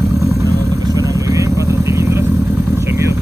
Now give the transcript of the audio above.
Una moto que suena muy bien, 4 cilindros, sonido.